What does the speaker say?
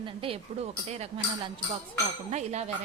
ఏంటంటే ఎప్పుడు ఒకటే రకమైన లంచ్ బాక్స్ కాకుండా ఇలా.